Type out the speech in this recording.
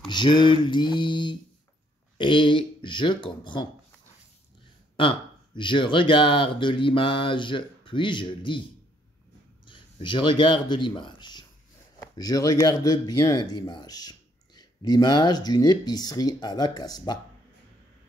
Je lis et je comprends. 1. Je regarde l'image, puis je lis. Je regarde l'image. Je regarde bien l'image. L'image d'une épicerie à la Casbah.